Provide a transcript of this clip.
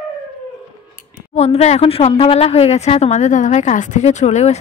বন্ধুরা এখন সন্ধ্যাবেলা হয়ে গেছে, আর তোমাদের দাদাভাই কাছ থেকে চলেও।